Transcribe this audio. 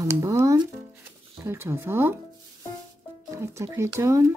한번 펼쳐서 살짝 회전.